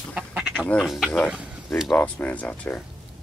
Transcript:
I know, you're like, big boss man's out there.